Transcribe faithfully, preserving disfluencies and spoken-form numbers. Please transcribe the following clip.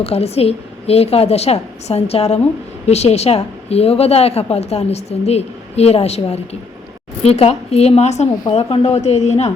కలిసి ఏకాదశ సంచారము విశేష యోగదాయక ఫలితాన్ని ఇస్తుంది ఈ రాశి వారికి. ఇక ఈ మాసము పదకొండవ తేదీన.